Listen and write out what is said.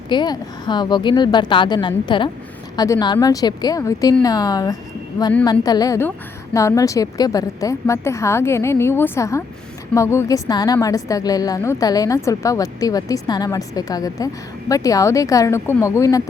ವಗಿನಲ್ ಬರ್ತ್ ಆದ ನಂತರ ಅದು ನಾರ್ಮಲ್ ಶೇಪ್ಗೆ ವಿತಿನ್ 1 ಮಂತಲ್ಲೇ ಅದು ನಾರ್ಮಲ್ ಶೇಪ್ಗೆ ಬರುತ್ತೆ. ಮತ್ತು ಹಾಗೆಯೇ ನೀವು ಸಹ ಮಗುವಿಗೆ ಸ್ನಾನ ಮಾಡಿಸ್ದಾಗ್ಲೆಲ್ಲನೂ ತಲೆನ ಸ್ವಲ್ಪ ಒತ್ತಿ ಒತ್ತಿ ಸ್ನಾನ ಮಾಡಿಸ್ಬೇಕಾಗತ್ತೆ. ಬಟ್ ಯಾವುದೇ ಕಾರಣಕ್ಕೂ ಮಗುವಿನ.